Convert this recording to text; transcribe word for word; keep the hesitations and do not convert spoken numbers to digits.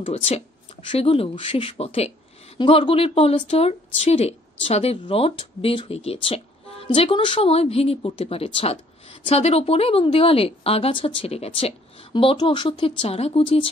রয়েছে, সেগুলো শেষ পথে। ঘরগুলির পলেস্টার ছেড়ে ছাদের রড বের হয়ে গিয়েছে। যে কোনো সময় ভেঙে পড়তে পারে ছাদ। ছাদের ওপরে এবং দেওয়ালে আগাছা ছেড়ে গেছে। বট অশ্বত্থের চারা গজিয়েছে।